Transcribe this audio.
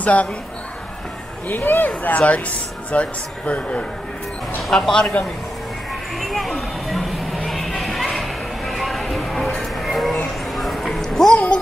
Zaki? Yes! Zark's Burger. Papakar kami. Kung.